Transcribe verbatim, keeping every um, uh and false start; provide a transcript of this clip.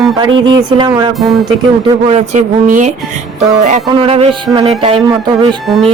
পাড়িয়ে দিয়েছিলাম, ওরা ঘুম থেকে উঠে পড়েছে ঘুমিয়ে। তো এখন ওরা বেশ মানে টাইম মতো বেশ ঘুমিয়ে।